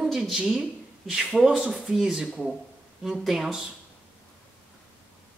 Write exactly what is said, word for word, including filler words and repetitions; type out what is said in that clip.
De esforço físico intenso.